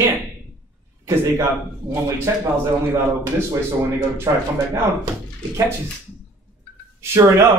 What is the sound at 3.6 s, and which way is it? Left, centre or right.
A man's voice, right.